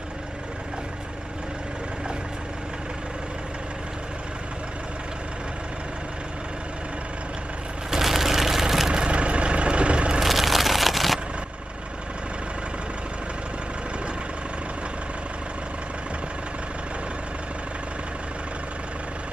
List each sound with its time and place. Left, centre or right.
7.9 s vehicle: centre
8.9 s vehicle: right
10.2 s a sound: centre